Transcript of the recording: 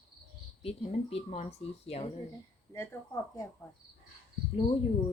ปิดให้มันปิดหมอนสีเขียวเลย เดี๋ยวต้องครอบแก้วก่อน รู้อยู่